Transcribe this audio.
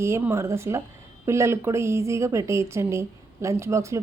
ఏం మారదు అసలు. పిల్లలకు కూడా ఈజీగా పెట్టేయచ్చండి. లంచ్ బాక్స్లో.